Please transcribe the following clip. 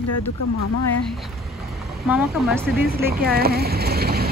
दादू का मामा आया है, मामा का मर्सिडीज लेके आया है।